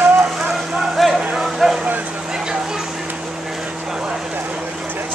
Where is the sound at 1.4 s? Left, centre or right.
Centre.